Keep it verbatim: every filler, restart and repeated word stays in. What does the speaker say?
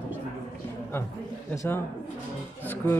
अँ यसो school.